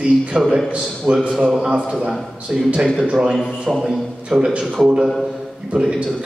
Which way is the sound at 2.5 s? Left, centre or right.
Centre.